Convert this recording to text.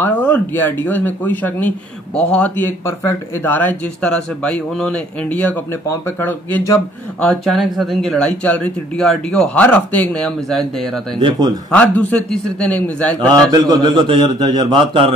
और DRDO इसमें कोई शक नहीं, बहुत ही एक परफेक्ट इदारा है। जिस तरह से भाई उन्होंने इंडिया को अपने पाँव पे खड़ा किया, जब चाइना के साथ इनकी लड़ाई चल रही थी, DRDO हर हफ्ते एक नया मिसाइल दे रहा था। बिल्कुल, हर दूसरे तीसरे दिन एक मिसाइल। बिल्कुल बिल्कुल तजर्बात कर।